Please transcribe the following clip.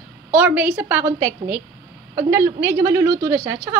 Or may isa pa akong technique, pag medyo maluluto na siya, tsaka